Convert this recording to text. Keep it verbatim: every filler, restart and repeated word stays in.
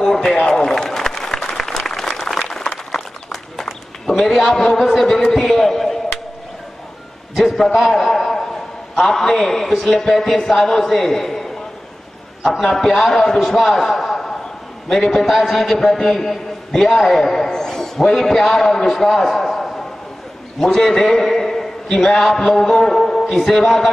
Vote देना होगा। तो मेरी आप लोगों से विनती है, जिस प्रकार आपने पिछले पैंतीस सालों से अपना प्यार और विश्वास मेरे पिताजी के प्रति दिया है, वही प्यार और विश्वास मुझे दे कि मैं आप लोगों की सेवा कर।